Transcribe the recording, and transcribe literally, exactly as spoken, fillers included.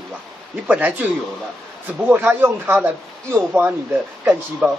啊，你本来就有了，只不过它用它来诱发你的干细胞。